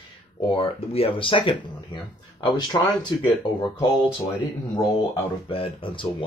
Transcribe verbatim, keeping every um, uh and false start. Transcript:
Or we have a second one here. I was trying to get over cold, so I didn't roll out of bed until one.